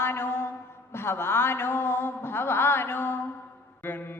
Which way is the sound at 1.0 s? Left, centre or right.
Left.